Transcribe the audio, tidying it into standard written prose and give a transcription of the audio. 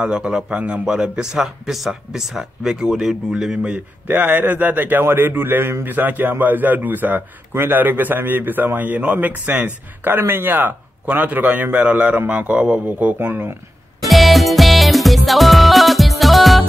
Zakala pangan bara bisa bisa bisa beke wo de du lemi maye de a ere za da kya de du lemi bisa kya ba za du sa kun la re bisa mi bisa man ye no make sense kar men ya kono turka nyumbera la man ko abo ko kun lo. Den den bisa wo bisa wo.